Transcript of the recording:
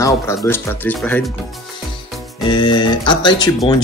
Para 2, para 3, para Red Glue. A Titebond